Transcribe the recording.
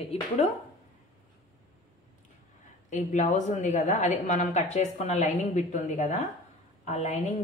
ఇప్పుడు ఈ బ్లౌజ్ ఉంది కదా, అదే మనం కట్ చేసుకున్న లైనింగ్ బిట్ ఉంది కదా, ఆ లైనింగ్.